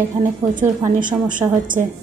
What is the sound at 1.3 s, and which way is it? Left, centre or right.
Speech, right.